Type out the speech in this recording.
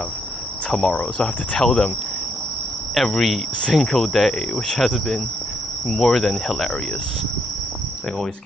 Tomorrow. So I have to tell them every single day, which has been more than hilarious. They always